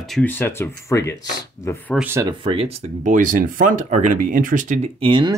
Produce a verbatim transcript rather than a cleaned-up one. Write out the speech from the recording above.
Two sets of frigates. The first set of frigates, the boys in front, are gonna be interested in